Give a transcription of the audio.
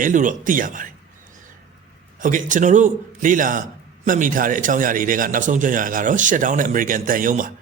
လို့တော့သိရပါတယ်။ဟုတ်ကဲ့ကျွန်တော်တို့လေ့လာမှတ်မိထားတဲ့အကြောင်းအရာတွေကနောက်ဆုံးအကြောင်းအရာကတော့ shut down တဲ့ American သံရုံးပါ။